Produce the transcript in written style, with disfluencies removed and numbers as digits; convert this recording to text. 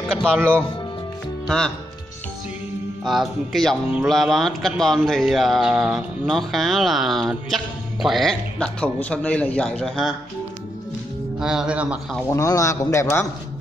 Carbon luôn ha. Cái dòng loa bass carbon thì nó khá là chắc khỏe, đặc thù của Sony là vậy rồi ha. Đây là mặt hậu của nó, loa cũng đẹp lắm.